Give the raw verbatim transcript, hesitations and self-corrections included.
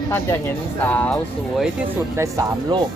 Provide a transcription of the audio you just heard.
ท่านจะเห็นสาวสวยที่สุดในสามโลก